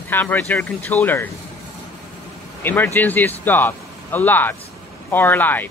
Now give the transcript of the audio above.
Temperature controller, emergency stop, alarm, power light.